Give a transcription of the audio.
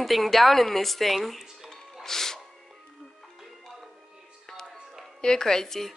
Thing down in this thing. You're crazy.